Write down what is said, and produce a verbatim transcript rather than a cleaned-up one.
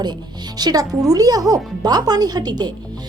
সেটা পুরুলিয়া হোক বা পানিহাটিতে।